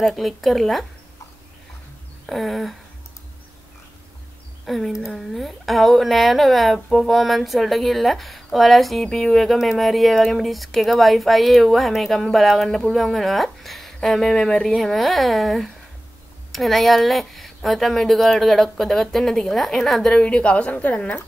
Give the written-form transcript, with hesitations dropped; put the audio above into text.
Click කරලා මෙන්න ඔන්න. ඔව් නෑ නෑ, පර්ෆෝමන්ස් වලට ගිහිල්ලා ඔයාලා CPU එක, මෙමරි, ඒ වගේම ඩිස්ක් එක, Wi-Fi ඒවා හැම එකම බලා ගන්න පුළුවන් වෙනවා. මේ මෙමරි එහෙම. එහෙනම් යාළුවනේ මම හිතනවා මේ වීඩියෝ එක ඔයාලට ගොඩක් වැදගත් වෙන්න ඇති කියලා. එහෙනම් අදට වීඩියෝ එක අවසන් කරන්න.